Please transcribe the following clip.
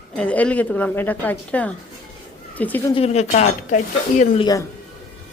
এই লিগে তো এটা কাটটা তুই চিকন চিকন করে কাট, কাটটা ইয়ের লিগা।